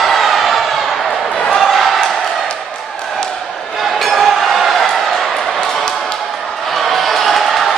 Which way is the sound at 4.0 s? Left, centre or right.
Centre.